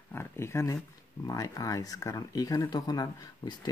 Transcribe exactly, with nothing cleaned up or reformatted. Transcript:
আর এখানে মাই আইস, কারণ এখানে তখন আর ওই।